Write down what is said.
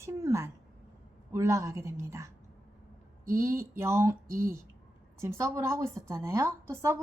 팁만 올라가게 됩니다. 2, 0, 2 지금 서브를 하고 있었잖아요. 또 서브.